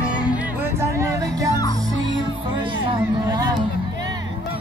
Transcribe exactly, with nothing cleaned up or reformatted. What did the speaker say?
Words I never got to say the first time around.